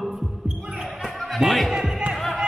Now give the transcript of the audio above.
Mike.